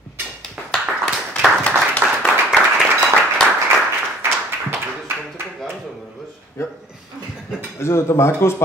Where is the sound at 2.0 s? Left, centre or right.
Centre.